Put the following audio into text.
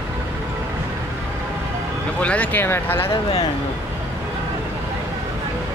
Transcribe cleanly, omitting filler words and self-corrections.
मैं बोला था कैमरा ठा ला था।